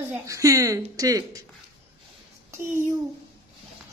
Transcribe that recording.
ଠିକ୍। TU।